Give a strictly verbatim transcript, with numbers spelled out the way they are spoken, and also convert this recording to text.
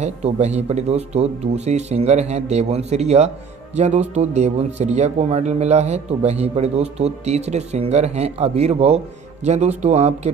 है। तो वहीं पर दोस्तों दूसरी सिंगर हैं देवोन श्रिया। जहाँ दोस्तों देवोन श्रिया को मेडल मिला है। तो वहीं पर दोस्तों तीसरे सिंगर हैं अबीर भव। जहाँ दोस्तों आपके।